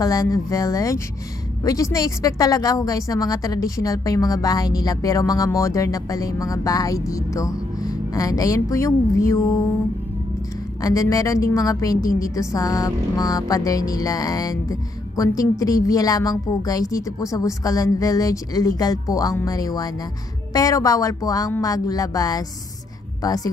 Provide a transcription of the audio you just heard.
Village. Which is na-expect talaga ako guys na mga traditional pa yung mga bahay nila, pero mga modern na pala yung mga bahay dito. And ayan po yung view. And then meron ding mga painting dito sa mga pader nila. And konting trivia lamang po guys, dito po sa Buscalan Village, legal po ang marijuana. Pero bawal po ang maglabas. Pa.